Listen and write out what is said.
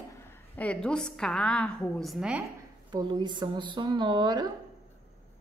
Dos carros, né? Poluição sonora.